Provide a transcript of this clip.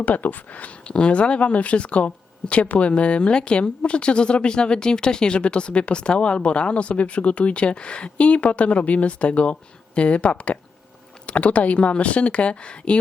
Pulpetów. Zalewamy wszystko ciepłym mlekiem. Możecie to zrobić nawet dzień wcześniej, żeby to sobie postało, albo rano sobie przygotujcie i potem robimy z tego papkę. Tutaj mamy szynkę i